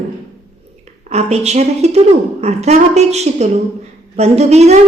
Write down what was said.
అపేక్షరహితులు, అర్థాపేక్షితులు, బంధుభేదాలు.